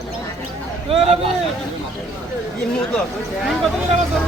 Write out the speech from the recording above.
কিনবো তো।